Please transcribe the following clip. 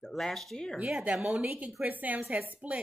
Last year. Yeah, that Monique and Chris Samuels had split.